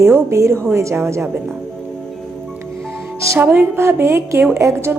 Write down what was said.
বের হয়ে যাওয়া যাবে না। স্বাভাবিকভাবে কেউ একজন।